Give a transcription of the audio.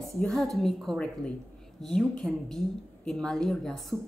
You heard me correctly. You can be a malaria.